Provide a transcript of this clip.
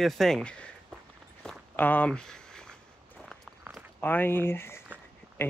A thing. I